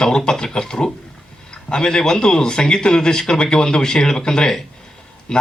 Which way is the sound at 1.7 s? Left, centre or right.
Left.